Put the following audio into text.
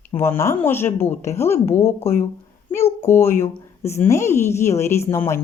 Вона може бути глибокою, мілкою, з неї їли різноманітні.